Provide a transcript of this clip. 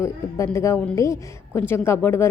ఇబ్బందిగా ఉండి కొంచెం కబోర్డ్ వర్క్.